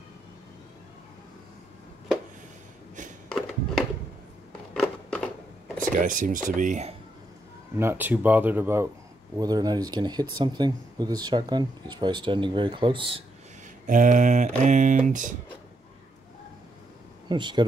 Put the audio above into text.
This guy seems to be not too bothered about whether or not he's going to hit something with his shotgun. He's probably standing very close. And I just got